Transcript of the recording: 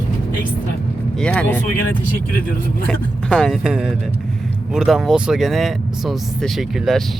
Ekstra. Yani. Volkswagen'e teşekkür ediyoruz buna. Aynen öyle. Buradan Volkswagen'e sonsuz teşekkürler.